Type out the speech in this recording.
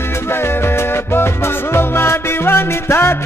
Suma di wani taki.